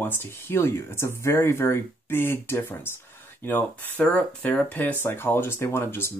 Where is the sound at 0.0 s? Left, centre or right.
Left.